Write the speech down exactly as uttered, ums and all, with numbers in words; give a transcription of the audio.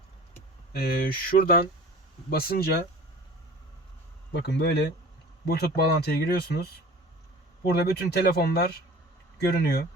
Ee, şuradan basınca bakın böyle Bluetooth bağlantıya giriyorsunuz. Burada bütün telefonlar görünüyor.